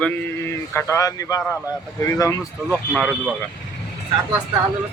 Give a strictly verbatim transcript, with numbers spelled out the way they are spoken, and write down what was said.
पण खटाळा निभार आलाय, आता घरी जाऊन नुसतं झोपणारच बघा. सात वाजता आलो.